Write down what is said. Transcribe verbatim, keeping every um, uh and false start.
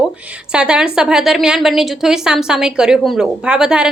સાધારણ સભા દરમિયાન બંને જૂથોએ સામસામે કર્યો હુમલો. ભાવ વધારાના.